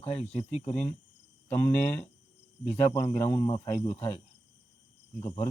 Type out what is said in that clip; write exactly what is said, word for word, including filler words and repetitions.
જેથી કરીને તમને બીજા પણ ગ્રાઉન્ડમાં ફાયદો થાય. કેમ કે ભરત.